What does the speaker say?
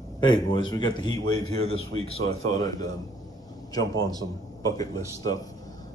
Hey boys, we got the heat wave here this week, so I thought I'd jump on some bucket list stuff.